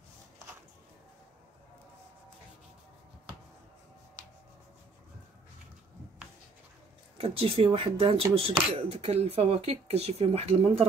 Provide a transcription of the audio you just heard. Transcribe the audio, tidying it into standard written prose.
كتجي فيه واحد، هانتوما شفتوا ديك الفواكه كتجي فيهم واحد المنظر.